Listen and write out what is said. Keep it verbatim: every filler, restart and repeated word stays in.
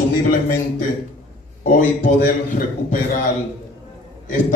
Presumiblemente hoy poder recuperar esta.